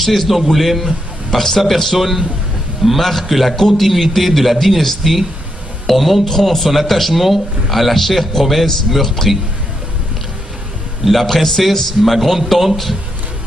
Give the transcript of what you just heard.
Duchesse d'Angoulême, par sa personne, marque la continuité de la dynastie en montrant son attachement à la chère province meurtrie. La princesse, ma grande-tante,